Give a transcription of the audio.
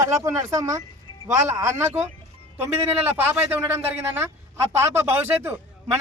అల్లాపూర్ నరసమ్మ వాళ్ళ అన్నకు 9 నెలల పాప అయితే ఉండడం జరిగిందన్న. ఆ పాప భవిష్యత్తు మన